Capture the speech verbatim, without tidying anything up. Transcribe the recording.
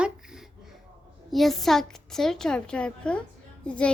Yasaktır. Çarpı çarpı.